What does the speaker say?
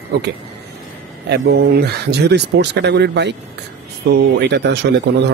ওকে, এবং যেহেতু স্পোর্টস ক্যাটাগরির বাইক, তো এটাতে আসলে কোনো ধরনের